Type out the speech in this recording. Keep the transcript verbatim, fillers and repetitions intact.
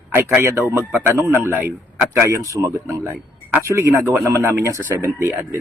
Ay kaya daw magpatanong ng live at kayang sumagot ng live. Actually, ginagawa naman namin yan sa Seventh-day Adventist.